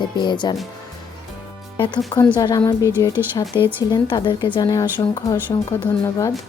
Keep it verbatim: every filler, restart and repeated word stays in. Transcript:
পেয়ে যান। এতক্ষণ যারা আমার ভিডিওটির সাথে ছিলেন তাদেরকে জানাই অসংখ্য অসংখ্য ধন্যবাদ।